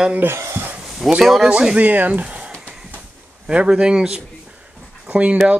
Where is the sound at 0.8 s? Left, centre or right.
Centre.